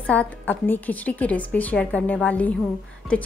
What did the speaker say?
साथ अपनी खिचड़ी की रेसिपी शेयर करने वाली हूँ। तो।